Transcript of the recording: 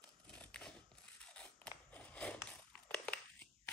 (no speech)